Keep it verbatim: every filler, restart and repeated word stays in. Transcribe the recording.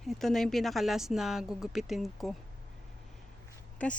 Ito na yung pinaka-last na gugupitin ko. Kasi